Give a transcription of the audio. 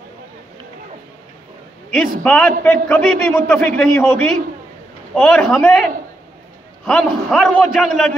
इस बात पे कभी भी मुत्तफिक नहीं होगी और हम हर वो जंग लड़ने।